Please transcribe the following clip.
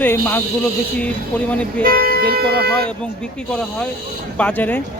এই মাছগুলো বেশি পরিমাণে বের করা হয় এবং বিক্রি করা হয় বাজারে।